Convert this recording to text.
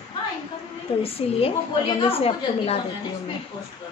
तो इसीलिए मम्मी से आपको मिला देती हूँ मैं।